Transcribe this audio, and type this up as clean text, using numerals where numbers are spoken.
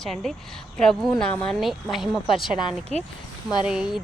అండి, ప్రభు నామాన్ని మహిమపరచడానికి మరి.